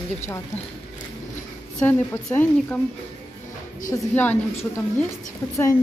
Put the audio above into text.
Дівчата. Цены по ценникам. Сейчас глянем, что там есть по ценникам.